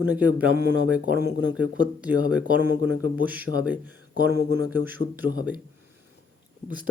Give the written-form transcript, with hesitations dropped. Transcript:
কেউ ব্রাহ্মণ হবে, কর্মগুণে কেউ ক্ষত্রিয় হবে, কর্মগুণে কেউ বৈশ্য হবে, কর্মগুণে কেউ শূদ্র হবে। বুঝতে?